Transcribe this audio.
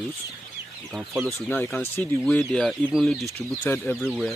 You can follow suit. Now you can see the way they are evenly distributed everywhere.